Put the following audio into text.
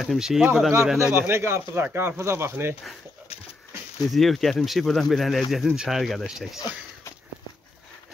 Gətirmişik, buradan belə Qarpıza bax, ne qarpıza, qarpıza bax ne. Biz yeyib gətirmişik, buradan belə ləzzətini şair qardaş çəksin.